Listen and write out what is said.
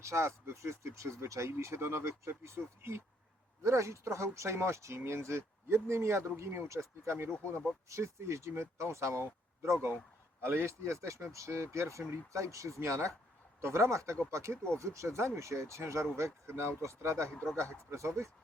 Czas, by wszyscy przyzwyczaili się do nowych przepisów i wyrazić trochę uprzejmości między jednymi a drugimi uczestnikami ruchu, no bo wszyscy jeździmy tą samą drogą. Ale jeśli jesteśmy przy 1 lipca i przy zmianach, to w ramach tego pakietu o wyprzedzaniu się ciężarówek na autostradach i drogach ekspresowych.